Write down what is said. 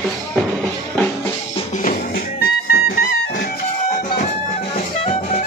(no speech)